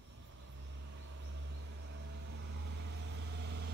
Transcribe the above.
(no speech)